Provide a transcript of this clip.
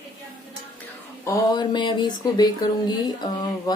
और मैं अभी इसको बेक करूंगी।